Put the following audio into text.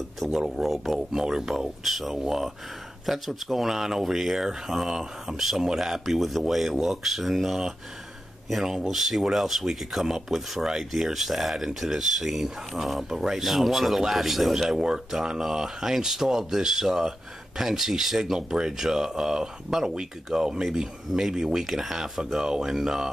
The little rowboat, motorboat. So that's what's going on over here. I'm somewhat happy with the way it looks, and you know, we'll see what else we could come up with for ideas to add into this scene. But right now, one of the last things I worked on, I installed this Pennsy signal bridge about a week ago, maybe a week and a half ago, and